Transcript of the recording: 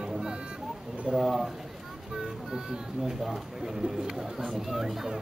ございます。それから、今年1年間、たくさんの支援をいただ